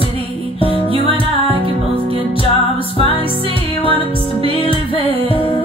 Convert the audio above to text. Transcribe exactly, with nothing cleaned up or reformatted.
City. You and I can both get jobs, finally see what it's to be living.